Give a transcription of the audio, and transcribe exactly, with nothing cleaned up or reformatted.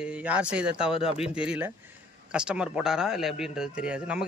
யார் செய்த தவறு அப்படின்னு தெரியல. கஸ்டமர் போட்டாரா இல்லை எப்படின்றது தெரியாது நமக்கு.